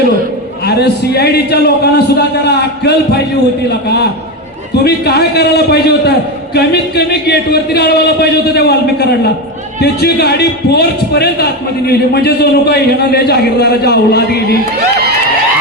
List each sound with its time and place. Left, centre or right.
0.6 s a man's voice: left